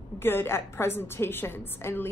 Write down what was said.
good at presentations and